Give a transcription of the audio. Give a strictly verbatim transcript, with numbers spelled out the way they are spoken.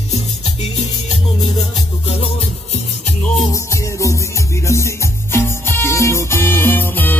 Y no me das tu calor, no quiero vivir así, quiero tu amor.